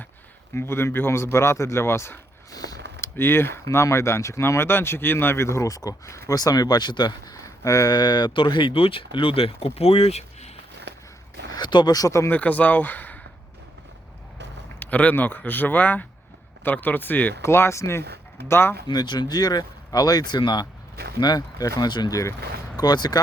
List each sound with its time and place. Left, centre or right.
0.5 s speech: left
2.5 s a sound: left
3.0 s speech: left
7.4 s a sound: left
7.9 s speech: left
11.5 s speech: left
12.3 s speech: left
14.8 s speech: left
17.4 s speech: left
18.9 s speech: left
21.2 s speech: left